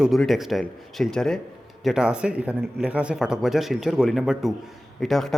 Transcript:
Chowdhury textile শিলচরে যেটা আছে, এখানে লেখা আছে ফাটক বাজার শিলচর গলি নাম্বার 2। এটা একটা।